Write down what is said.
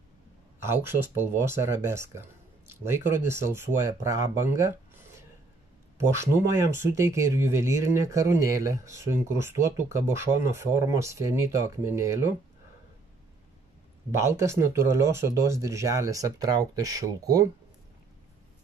Aukso spalvos arabeska. Laikrodis alsuoja prabanga, puošnumo jam suteikia ir juvelyrinė karūnėlė su inkrustuotu kabošono formos fianito akmenėliu, baltas natūralios odos dirželis aptrauktas šilku.